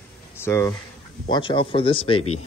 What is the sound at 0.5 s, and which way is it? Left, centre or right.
Speech, centre.